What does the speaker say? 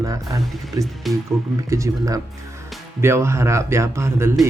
ಆರ್ಥಿಕ ಪರಿಸ್ಥಿತಿ, ಕೌಟುಂಬಿಕ ಜೀವನ, ವ್ಯವಹಾರ ವ್ಯಾಪಾರದಲ್ಲಿ.